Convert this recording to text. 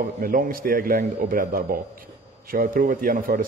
med lång steglängd och breddar bak. Körprovet genomfördes.